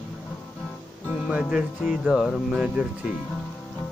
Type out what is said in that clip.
وما درتي دار ما درتي.